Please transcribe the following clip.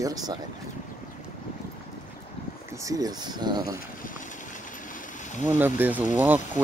The other side. You can see this. I wonder if there's a walkway.